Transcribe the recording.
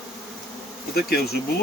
Таке вже було.